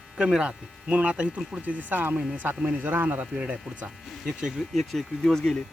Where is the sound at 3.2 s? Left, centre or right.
Centre.